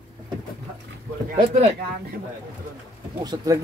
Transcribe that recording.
Strike. Oh, strike.